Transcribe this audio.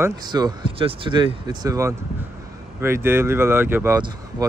So just today it's a one very daily vlog about what.